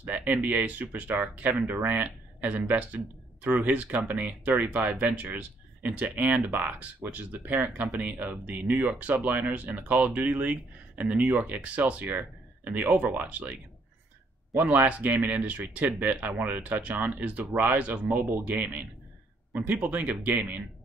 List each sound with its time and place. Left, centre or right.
0.0 s speech: right